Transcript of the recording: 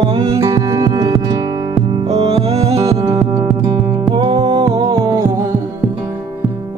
Oh, oh, oh.